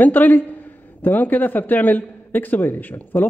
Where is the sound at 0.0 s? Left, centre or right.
Left.